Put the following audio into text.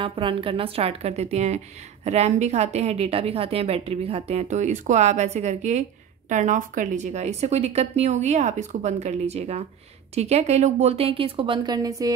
आप रन करना स्टार्ट कर देते हैं, रैम भी खाते हैं, डेटा भी खाते हैं, बैटरी भी खाते हैं। तो इसको आप ऐसे करके टर्न ऑफ कर लीजिएगा, इससे कोई दिक्कत नहीं होगी, आप इसको बंद कर लीजिएगा, ठीक है। कई लोग बोलते हैं कि इसको बंद करने से